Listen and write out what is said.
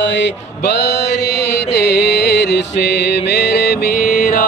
बड़ी देर से मेरे मीरा।